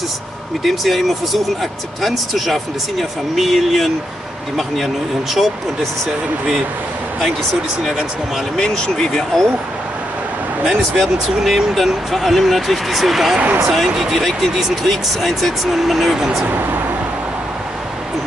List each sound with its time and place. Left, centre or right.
0.7 s speech: centre
8.5 s speech: centre
10.7 s speech: centre
16.4 s speech: right